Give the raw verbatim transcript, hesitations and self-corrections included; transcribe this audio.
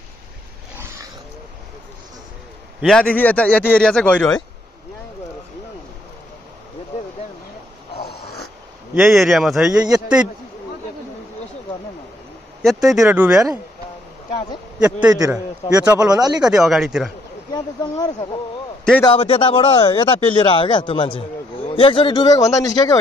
यहाँदेखि यता यति एरिया चाहिँ गहिरो है, यहीँ गएर यहीँ हेर्दै हेर्दै यही एरियामा छ, यही यतै यसो गर्ने नगर्ने। यतैतिर डुब्यो अरे, कहाँ चाहिँ? यतैतिर, यो चप्पलभन्दा अलिकति अगाडितिर। त्यहाँ त जङ्गल छ त। त्यही त, अब त्यताबाट यता पेलिएर आयो क्या त्यो मान्छे। एकचोटि डुबेको भन्दा निस्केकै।